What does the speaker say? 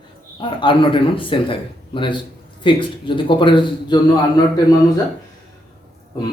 আর আর নটের মান সেম থাকে, মানে ফিক্সড। যদি কপারের জন্য আর নটের মানও যা,